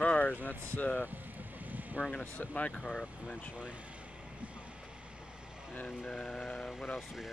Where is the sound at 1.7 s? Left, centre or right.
Right.